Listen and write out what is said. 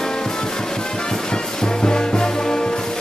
(no speech)